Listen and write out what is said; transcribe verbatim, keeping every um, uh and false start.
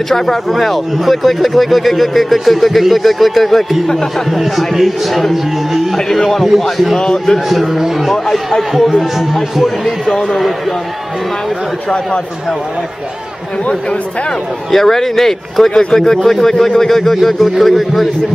The tripod from hell. Click, click, click, click, click, click, click, click, click, click, click, click, click, click, click, click. I didn't even want to watch. Uh, oh, I, I quoted I quoted Nate Zollner with um, the, the tripod from hell. I like that. It was, it was terrible. Yeah, ready, Nate? Click, click, click, click, click, click, click, click, click, click, click, click, click, click, click.